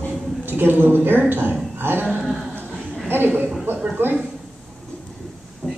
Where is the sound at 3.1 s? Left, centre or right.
Right.